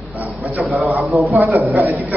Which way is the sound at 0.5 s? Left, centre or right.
Right.